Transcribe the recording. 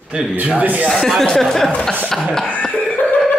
Dude, you